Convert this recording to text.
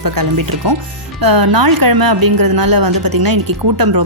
இப்போ கிளம்பிட்டு இருக்கோம். நாள் கிழமை அப்படிங்கிறதுனால வந்து பார்த்திங்கன்னா இன்றைக்கி கூட்டம் ரொம்ப.